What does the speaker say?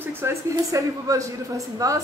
Sexuais que recebem Pombagira, falam assim, nossa,